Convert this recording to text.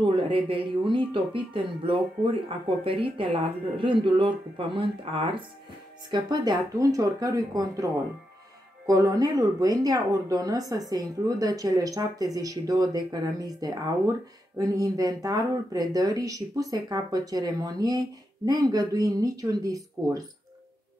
Rebeliunii, topit în blocuri acoperite la rândul lor cu pământ ars, scăpă de atunci oricărui control. Colonelul Buendia ordonă să se includă cele 72 de cărămizi de aur în inventarul predării și puse capăt ceremoniei, neîngăduind niciun discurs.